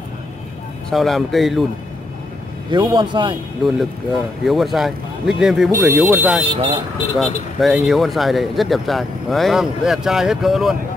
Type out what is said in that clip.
Sau làm cây lùn. Hiếu Bonsai. Lùn lực Hiếu Bonsai. Nickname Facebook là Hiếu Bonsai. Vâng ạ. Vâng, đây anh Hiếu Bonsai đây, rất đẹp trai. Đấy. Vâng, đẹp trai hết cỡ luôn.